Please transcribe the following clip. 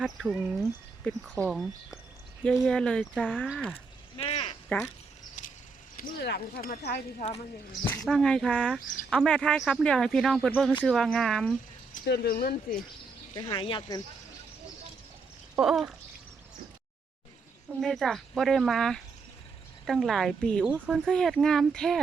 ผ้าถุงเป็นของเยอะแยะเลยจ้า แม่ จ้ะ มือหลังธรรมชาติที่พามาเนี่ย ว่าไงคะ เอาแม่ทายคำเดียวให้พี่น้องเปิดเบิ่งซื้อว่างาม เตือนถึงนั่นสิ ไปหายักษ์นั่น โอ้โอ้ตรงนี้จ้ะบ่ได้มา ตั้งหลายปีอู้คนก็เฮ็ดงามแท้